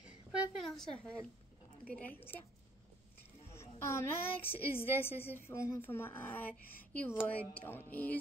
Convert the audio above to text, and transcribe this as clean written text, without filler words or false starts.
But I've been also had a good day. So yeah. Next is this. This is only for my eye. You really don't use.